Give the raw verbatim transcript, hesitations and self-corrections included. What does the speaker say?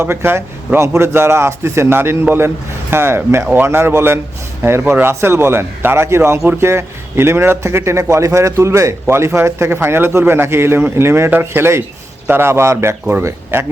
অপেক্ষায়। রংপুরের যারা আসতেছে, নারিন বলেন, হ্যাঁ, ওয়ার্নার বলেন, এরপর রাসেল বলেন, তারা কি রংপুরকে এলিমিনেটর থেকে টেনে কোয়ালিফায়ারে তুলবে, কোয়ালিফায়ার থেকে ফাইনালে তুলবে, নাকি এলিমিনেটর খেলেই তারা আবার ব্যাক করবে? এক।